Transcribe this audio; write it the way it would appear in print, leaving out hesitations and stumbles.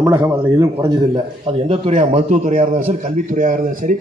தமிழகம் அதில் எதுவும் குறைஞ்சதில்லை. அது எந்த துறையாக, மருத்துவத்துறையாக இருந்தாலும் சரி, கல்வித்துறையாக இருந்தாலும் சரி.